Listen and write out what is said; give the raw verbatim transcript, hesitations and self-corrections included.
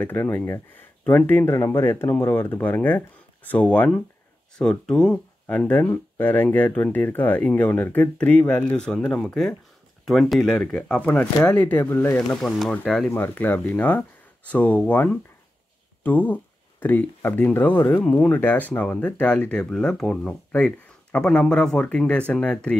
எடுக்கிறேன்னு வைங்க. டுவெண்ட்டின்ற நம்பர் எத்தனை முறை வருது பாருங்கள். So one, so two and then வேறு எங்கே டுவெண்ட்டி இருக்கா? இங்கே ஒன்று இருக்குது. த்ரீ வேல்யூஸ் வந்து நமக்கு டுவெண்ட்டியில் இருக்குது. அப்போ நான் டேலி டேபிளில் என்ன பண்ணணும் டேலி மார்க்கில் அப்படின்னா, so one two three அப்படின்ற ஒரு மூணு டேஷ் நான் வந்து டேலி டேபிளில் போடணும், ரைட்? அப்போ number of working days என்ன? த்ரீ.